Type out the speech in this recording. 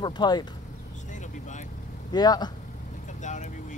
Pipe. State will be by. Yeah. They come down every week.